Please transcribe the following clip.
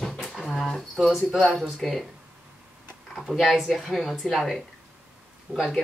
A todos y todas los que apoyáis Viaja mi mochila de cualquier